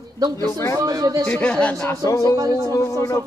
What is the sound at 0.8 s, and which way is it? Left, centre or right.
Speech, right.